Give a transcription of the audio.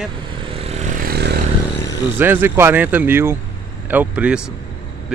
240 mil é o preço.